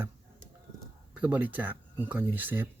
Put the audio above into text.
เพื่อบริจาคองค์กรยูนิเซฟ